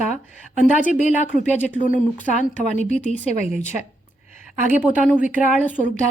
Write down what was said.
અંદાજે 2 લાખ રૂપિયા જેટલું નુકસાન થવાની ભીતિ સેવાઈ રહી છે. આગે પોતાનું વિકરાળ સ્વરૂપ ધારણ.